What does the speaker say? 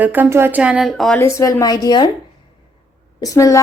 Welcome to our channel. All is well, my dear. Bismillah.